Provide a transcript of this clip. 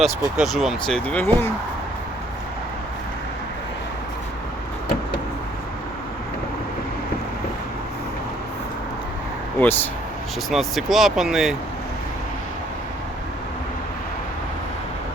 Зараз покажу вам цей двигун. Ось 16-клапаний.